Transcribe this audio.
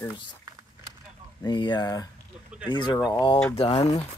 These are all done.